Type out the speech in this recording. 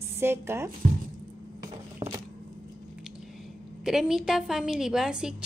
Seca. Cremita Family Basic.